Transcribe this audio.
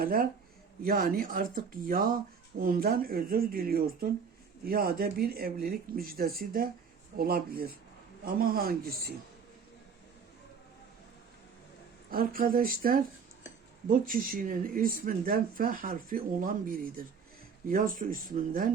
Yani artık ya ondan özür diliyorsun ya da bir evlilik müjdesi de olabilir. Ama hangisi? Arkadaşlar, bu kişinin isminden F harfi olan biridir. Yasu isminden.